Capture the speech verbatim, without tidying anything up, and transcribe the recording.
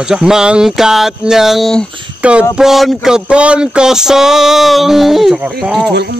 Mangkat nyang kebon-kebon kosong. Jakarta.